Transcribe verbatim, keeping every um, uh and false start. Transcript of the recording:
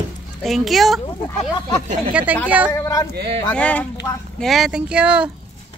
Thank you. Thank you, thank you. Yeah. Yeah, thank you.